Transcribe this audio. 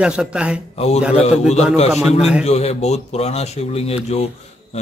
जा सकता है। और ज्यादातर विद्वानों का मानना है। जो है बहुत पुराना शिवलिंग है जो।